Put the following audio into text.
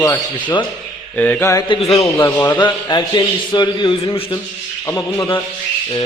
Olarak çıkmışlar. Gayet de güzel oldular bu arada. Erkeğin dişisi öyle diye üzülmüştüm. Ama bununla da